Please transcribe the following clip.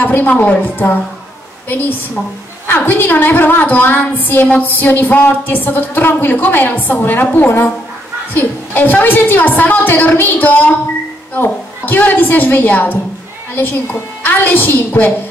La prima volta? Benissimo. Ah, quindi non hai provato ansie, emozioni forti, è stato tutto tranquillo. Com'era il sapore? Era buono? Sì. E fammi sentire, ma stanotte hai dormito? No. A che ora ti sei svegliato? Alle 5. Alle 5.